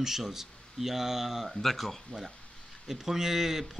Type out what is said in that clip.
Chose. Il y a D'accord. Voilà. Et premier.